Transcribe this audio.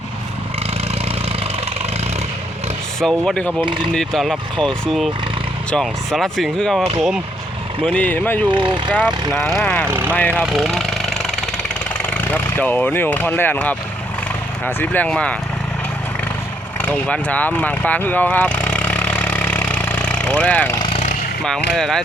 สวัสดีครับผมยินดีต้อนรับเข้าสู่ ช่องสลัดสิ่งคือเก่าครับผม มื้อนี้มาอยู่กับหนางานใหม่ครับผม กับเจ้านิวฮอนแลนด์ครับ50แรงมา ตรงพันสามหมางปลาคือเก่าครับ โอแรงหมางไม่ได้หลาย